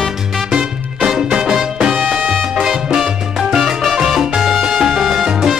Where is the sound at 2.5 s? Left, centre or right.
Centre.